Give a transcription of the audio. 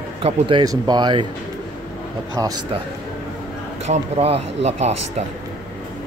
A couple days and buy la pasta. Compra la pasta.